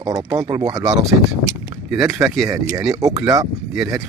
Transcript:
أوروبا ونطلبوا واحد la recette ديال هاد الفاكهة هذه، يعني اكله ديال هاد.